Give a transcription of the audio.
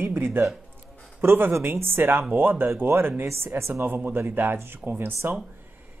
Híbrida provavelmente será a moda agora nessa nova modalidade de convenção.